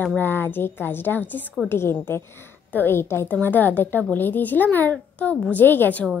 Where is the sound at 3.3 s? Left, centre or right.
Left.